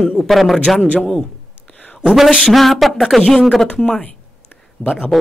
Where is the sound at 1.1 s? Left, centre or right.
Left.